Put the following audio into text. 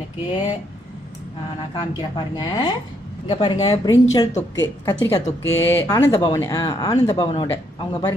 எனக்கு நான் காமிக்கிறேன் பாருங்கள். இங்கே பாருங்கள், பிரிஞ்சல் தொக்கு, கத்திரிக்காய் தொக்கு, ஆனந்த பவன், ஆனந்த பவனோட அவங்க பாருங்க.